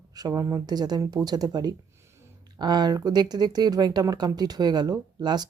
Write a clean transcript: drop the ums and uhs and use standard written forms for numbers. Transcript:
সবার মধ্যে যাতে আমি পৌঁছাতে পারি। আর দেখতে দেখতে এই ড্রয়িংটা আমার কমপ্লিট হয়ে গেল। লাস্ট।